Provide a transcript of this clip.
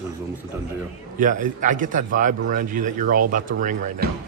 It was almost a done deal. Yeah, I get that vibe around you that you're all about the ring right now.